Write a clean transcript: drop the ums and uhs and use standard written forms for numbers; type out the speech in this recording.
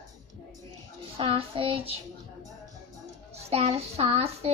Sausage. Is that a sausage?